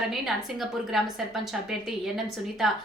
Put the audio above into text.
నర్సింగపూర్ గ్రామ సర్పంచ్ అభ్యర్థి ఎన్ఎం సునీత.